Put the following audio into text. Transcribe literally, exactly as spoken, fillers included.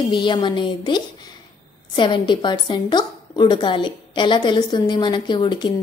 బియ్యం అనేది seventy percent ఉడకాలి. ఎలా తెలుస్తుంది మనకి ఉడికింది?